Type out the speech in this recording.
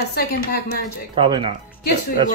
Second pack magic. Probably not. Yes, we will.